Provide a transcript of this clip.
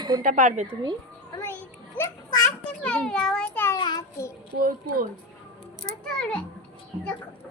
কোনটা পারবে তুমি? কই কই? দেখো।